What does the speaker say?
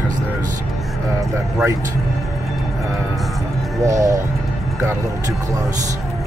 Because there's that right wall got a little too close.